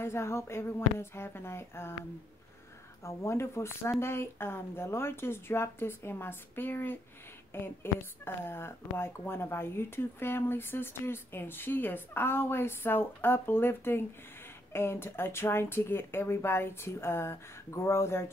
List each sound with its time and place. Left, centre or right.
0.0 s speech: left
3.0 s speech: left